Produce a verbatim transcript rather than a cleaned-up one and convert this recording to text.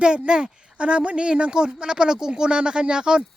Ne, anamo ni inang kon, mana pa nagkungkuna na kanya kon.